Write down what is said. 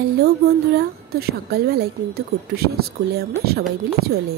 Hello বন্ধুরা, তো সকালবেলায় কিন্তু কুট্টুসের স্কুলে আমরা সবাই মিলে চলে।